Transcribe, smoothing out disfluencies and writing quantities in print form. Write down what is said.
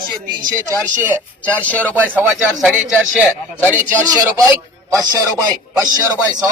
300, 400, 400 रुपये, 425, 450, 450 रुपये, 500 रुपये, 500 रुपये.